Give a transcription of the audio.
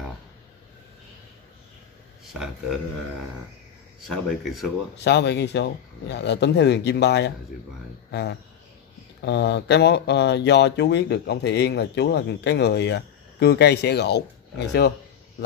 Xa cỡ 6-7 cây số. 6-7 cây số. Dạ, là tính theo đường chim bay á. Cái mối do chú biết được ông Thầy Yên là chú là cái người cưa cây xẻ gỗ ngày xưa.